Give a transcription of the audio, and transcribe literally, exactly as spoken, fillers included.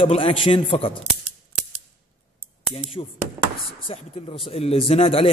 Double action فقط. يعني شوف سحبة الزناد عليها.